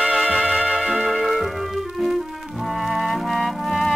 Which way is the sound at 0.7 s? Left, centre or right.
Centre.